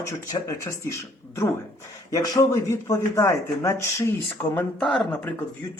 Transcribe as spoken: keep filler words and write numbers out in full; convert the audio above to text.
Частіше. Друге, якщо ви відповідаєте на чийсь коментар, наприклад, в YouTube,